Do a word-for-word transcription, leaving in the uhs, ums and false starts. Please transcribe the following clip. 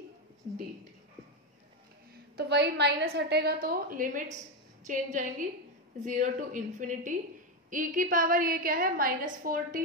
D T. तो वही minus हटेगा तो लिमिट्स चेंज आएंगी zero to infinity. ई की पावर ये क्या है, minus four T.